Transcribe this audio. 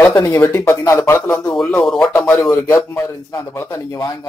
பழத்தை நீங்க வெட்டி பாத்தீங்கன்னா அந்த பழத்துல வந்து உள்ள ஒரு ஓட்ட மாதிரி ஒரு கேப் மாதிரி இருந்துச்சுன்னா அந்த பழத்தை நீங்க வாங்க.